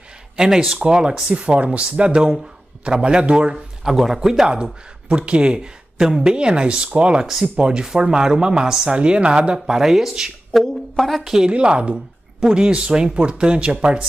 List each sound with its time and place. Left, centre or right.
0.4 s speech: centre
3.5 s speech: centre
9.8 s speech: centre
10.6 s a woman's voice: centre
11.2 s speech: centre